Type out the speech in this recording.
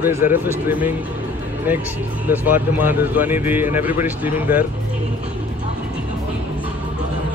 Today Zeref is streaming. Next, there's Fatima, there's Dhwanidhi, and everybody's streaming there.